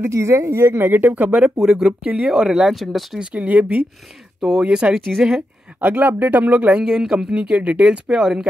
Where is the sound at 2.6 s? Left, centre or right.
Centre.